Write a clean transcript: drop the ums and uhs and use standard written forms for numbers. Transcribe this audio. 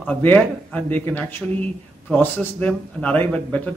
Aware and they can actually process them and arrive at better.